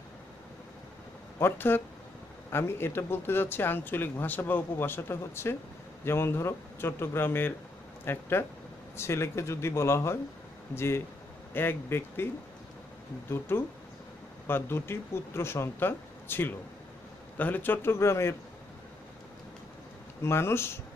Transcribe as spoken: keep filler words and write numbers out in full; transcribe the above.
অর্থাৎ আমি এটা বলতে যাচ্ছি, আঞ্চলিক ভাষা বা উপভাষাটা হচ্ছে, যেমন ধরো চট্টগ্রামের একটা ছেলেকে যদি বলা হয় যে এক ব্যক্তির দুটো বা দুটি পুত্র সন্তান ছিল, তাহলে চট্টগ্রামের মানুষ।